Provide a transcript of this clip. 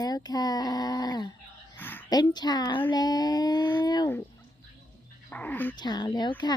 แล้วค่ะ เป็นเช้าแล้ว เป็นเช้าแล้วค่ะ